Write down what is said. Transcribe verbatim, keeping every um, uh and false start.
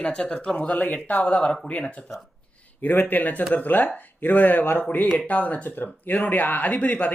நட்சத்திரத்தில் முதல்ல எட்டாவதாக வரக்கூடிய நட்சத்திரம். இருபத்தேழு நட்சத்திரத்தில் இருபது வரக்கூடிய எட்டாவது நட்சத்திரம். இதனுடைய அதிபதி பார்த்தீங்கன்னா.